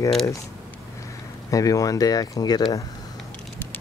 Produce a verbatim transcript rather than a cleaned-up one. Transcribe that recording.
Guys. Maybe one day I can get a.